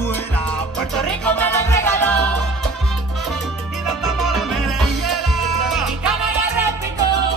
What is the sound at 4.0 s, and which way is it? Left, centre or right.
Music, centre.